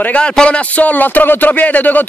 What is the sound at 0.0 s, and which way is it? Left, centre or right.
Speech, centre.